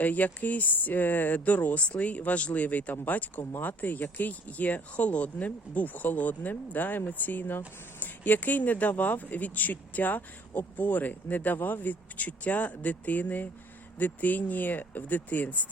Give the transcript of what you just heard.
Якийсь дорослий, важливий там батько, мати, який є холодним, був холодним, да, емоційно, який не давав відчуття опори, не давав відчуття дитині в дитинстві.